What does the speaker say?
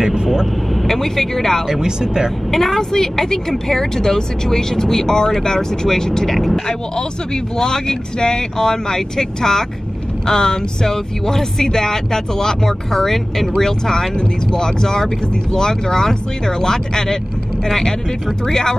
Day before. And we figure it out. And we sit there. And honestly, I think compared to those situations, we are in a better situation today. I will also be vlogging today on my TikTok. So if you want to see that, that's a lot more current and real time than these vlogs are, because these vlogs are honestly, they're a lot to edit, and I edited for 3 hours.